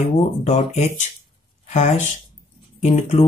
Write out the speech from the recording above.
Io.h hash include.